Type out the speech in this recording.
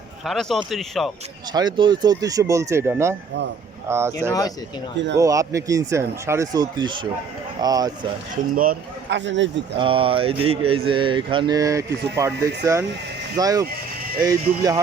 3450। 3450 বলছে এটা না? আচ্ছা, কেনা হয়েছে, কেনা। ও, আপনি কিনছেন 3450। আচ্ছা, সুন্দর। আসেন এইদিকে। এদিক এই যে এখানে কিছু পাট দেখছেন। যাই হোক, এই দুবলি হাট।